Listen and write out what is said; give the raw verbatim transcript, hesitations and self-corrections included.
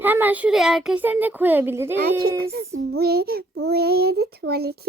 Hemen şuraya arkadaşlar ne koyabiliriz? Artık buraya, buraya da tuvaleti.